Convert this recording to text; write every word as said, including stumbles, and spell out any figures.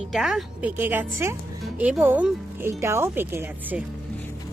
এটা পেকে গেছে এবং এইটাও পেকে গেছে।